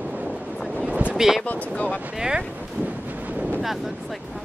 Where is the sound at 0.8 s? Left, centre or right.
Right.